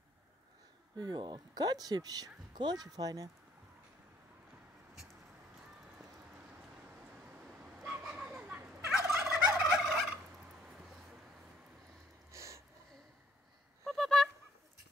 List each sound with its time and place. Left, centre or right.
0.9 s speech: right
7.2 s dog: centre
8.1 s children playing: centre
8.9 s fowl: centre
10.3 s a sound: centre
12.3 s a sound: right
13.8 s fowl: centre